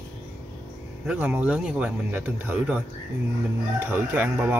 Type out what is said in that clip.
Rất là mau lớn nha các bạn, mình đã từng thử rồi. Mình thử cho ăn bong bóng.